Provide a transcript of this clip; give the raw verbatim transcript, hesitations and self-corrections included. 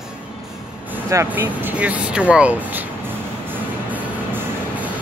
The beach is road.